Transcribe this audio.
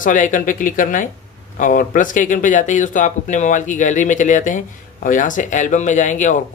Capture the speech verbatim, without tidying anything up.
वाले आइकन पे क्लिक करना है और प्लस के आइकन पे जाते ही दोस्तों आप अपने मोबाइल की गैलरी में चले जाते हैं और यहाँ से एल्बम में जाएंगे और।